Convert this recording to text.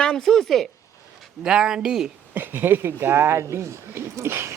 નામ શું છે? ગાંડી. ગાડી.